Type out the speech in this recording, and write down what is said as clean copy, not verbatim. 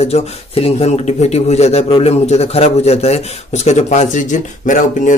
जो ceiling fan defective हो जाता है, प्रॉब्लम हो जाता है, खराब हो जाता है, उसका जो 5 रीजन मेरा ओपिनियन।